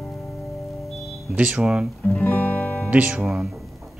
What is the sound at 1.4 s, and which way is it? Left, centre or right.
Speech, right.